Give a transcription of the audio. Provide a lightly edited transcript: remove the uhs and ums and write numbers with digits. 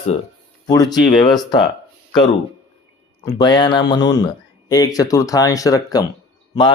पुढची व्यवस्था करू. बयाना म्हणून एक चतुर्थांश रक्कम.